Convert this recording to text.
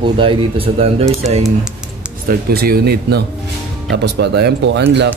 Po tayo dito sa Thunder sign. Start po si unit, no? Tapos patayan po, unlock.